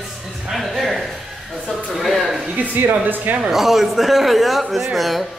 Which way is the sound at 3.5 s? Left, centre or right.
Centre.